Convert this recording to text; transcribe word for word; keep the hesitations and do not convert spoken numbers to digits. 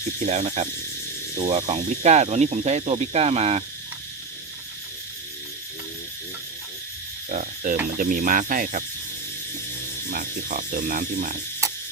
คลิปที่แล้วนะครับ ตัวของบริก้าตัวนี้ผมใช้ตัวบริก้ามา ก็เติมมันจะมี mark ให้ครับ mark ที่ขอบเติมน้ำที่ mark